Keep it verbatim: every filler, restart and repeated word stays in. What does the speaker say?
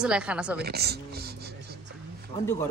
खाना सबै। अनि त्यो घर।